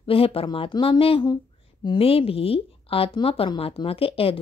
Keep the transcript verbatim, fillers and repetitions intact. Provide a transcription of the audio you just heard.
वह परमात्मा मैं हूँ। मैं भी आत्मा परमात्मा के।